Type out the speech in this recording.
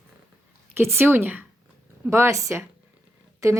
Кицюня, Бася, ти не